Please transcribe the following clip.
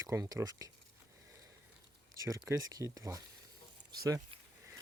Трошки. Черкеський 2. Все.